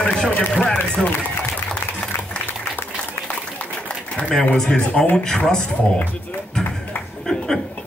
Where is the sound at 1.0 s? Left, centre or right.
Centre.